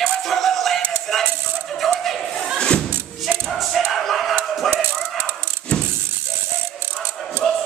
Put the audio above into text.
It was her little anus, and I didn't know what to do with it. She took shit out of my mouth and put it in her mouth. She takes this.